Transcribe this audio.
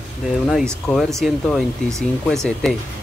De una Discover 125 ST.